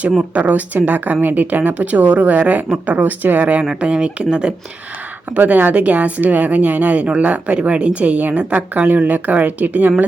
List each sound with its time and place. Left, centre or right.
0.2 s a woman's voice: right
5.3 s a woman's voice: right